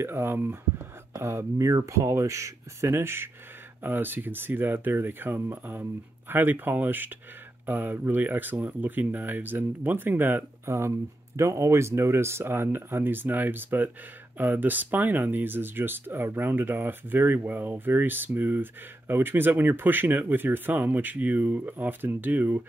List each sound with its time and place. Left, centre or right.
0.0 s speech: right